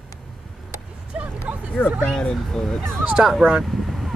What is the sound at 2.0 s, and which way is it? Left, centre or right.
Speech, centre.